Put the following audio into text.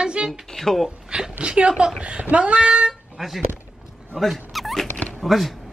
간식? 귀여워. 귀여워. 망망. 간식. 간식. 간식.